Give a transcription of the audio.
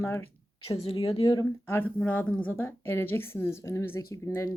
Çözülüyor diyorum. Artık muradınıza da ereceksiniz önümüzdeki günlerin.